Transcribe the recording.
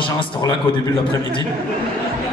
À cette heure-là qu'au début de l'après-midi.